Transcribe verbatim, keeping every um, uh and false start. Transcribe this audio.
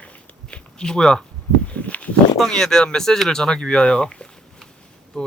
누구야? 복덩이에 대한 메시지를 전하기 위하여 또.